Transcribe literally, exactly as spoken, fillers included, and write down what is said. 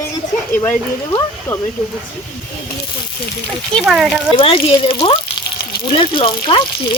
গেছে, এবারে দিয়ে দেবো টমেটো কুচি। এবারে দিয়ে দেবো বুলেট লঙ্কা চিড়ে।